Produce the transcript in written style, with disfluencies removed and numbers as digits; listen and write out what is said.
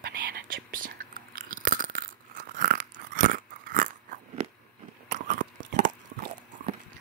Banana chips.